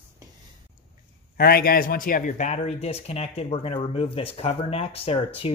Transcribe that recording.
All right, guys, once you have your battery disconnected, we're going to remove this cover next. There are two